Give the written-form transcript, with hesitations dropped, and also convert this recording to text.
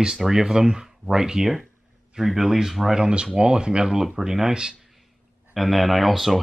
Three of them right here. Three Billies right on this wall. I think that'll look pretty nice. And then I also